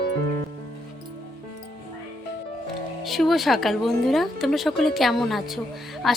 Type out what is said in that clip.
শুভ সকাল বন্ধুরা, তোমরা সকলে কেমন আছো?